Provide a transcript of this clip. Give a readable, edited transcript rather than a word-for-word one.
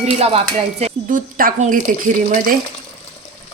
खिरीला वापरायचे. दूध टाकून घेते खिरीमध्ये.